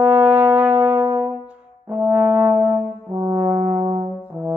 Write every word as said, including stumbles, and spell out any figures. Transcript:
(no speech)